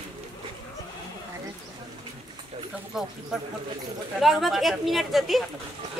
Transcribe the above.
लगभग 1 मिनट जति।